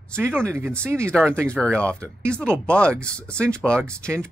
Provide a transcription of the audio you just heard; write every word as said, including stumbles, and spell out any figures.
So you don't even see these darn things very often. These little bugs, cinch bugs, chinch